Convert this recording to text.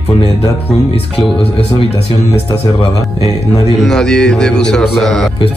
Pone "That room is closed". Esa habitación está cerrada. Nadie debe usarla. Pues.